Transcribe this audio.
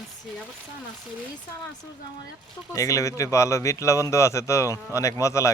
আবার চানাচুর, এই চানাচুর আমার এত এগুলোর ভিতরে ভালো বিট লবণ দেওয়া আছে তো অনেক মজা লাগে।